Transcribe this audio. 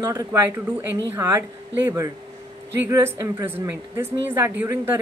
Not required to do any hard labor. Rigorous imprisonment. This means that during the